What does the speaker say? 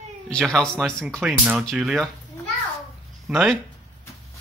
Is your house nice and clean now, Julia? No. No?